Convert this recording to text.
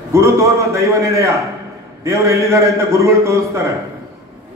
ಗುರು ತೋರುವ ದೈವ ನೆಡೆಯ, ದೇವರು ಎಲ್ಲಿದ್ದಾರೆ ಅಂತ ಗುರುಗಳು ತೋರಿಸ್ತಾರೆ.